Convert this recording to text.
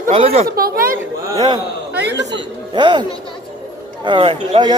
All right, let's go. The boat ride? Yeah. Yeah. All right. Bye, guys.